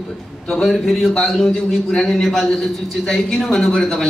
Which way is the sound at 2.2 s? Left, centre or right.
Centre.